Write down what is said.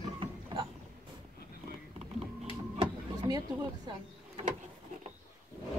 Ja. Dass wir durch sind.